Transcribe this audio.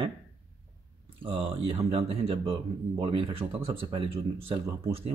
ये हम जानते हैं जब बॉडी में इन्फेक्शन होता है तो सबसे पहले जो सेल वहाँ पहुँचते हैं।